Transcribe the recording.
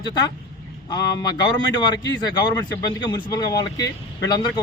బాధ్యత మా గవర్నమెంట్ వారికి, గవర్నమెంట్ సిబ్బందికి, మున్సిపల్ వాళ్ళకి, వీళ్ళందరికీ.